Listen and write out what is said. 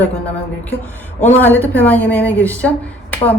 Göndermem gerekiyor. Onu halledip hemen yemeğime girişeceğim.